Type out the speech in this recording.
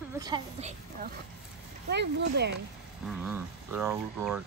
Where's Blueberry? Mm-hmm. They all look alike.